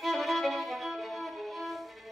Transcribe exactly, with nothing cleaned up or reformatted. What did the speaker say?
(no speech)